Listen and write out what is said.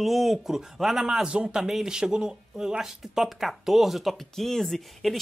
Lucro. Lá na Amazon também ele chegou no, eu acho que top 14, top 15. Ele